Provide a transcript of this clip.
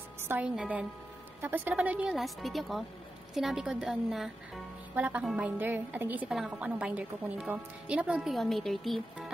Storing na din. Tapos kung napanood niyo yung last video ko, sinabi ko doon na wala pa akong binder at nag-iisip pa lang ako kung anong binder kukunin ko. In-upload ko yon May 30.